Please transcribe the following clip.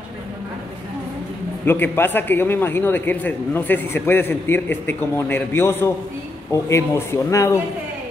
Lo que pasa que yo me imagino de que él no sé si se puede sentir como nervioso o emocionado.